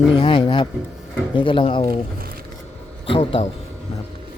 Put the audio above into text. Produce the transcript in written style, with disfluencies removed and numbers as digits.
นี่ให้นะครับ นี่กำลังเอา เข้าเตานะครับ